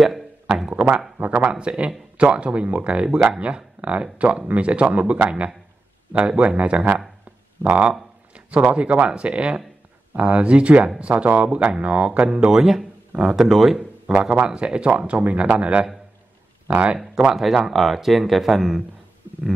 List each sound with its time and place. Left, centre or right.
0.0 s a sound: centre
1.2 s speech: right
1.5 s speech: right
12.4 s a man's voice: centre; by 16.9 s right
17.3 s speech: centre